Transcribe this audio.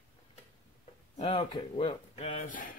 Okay, well, guys,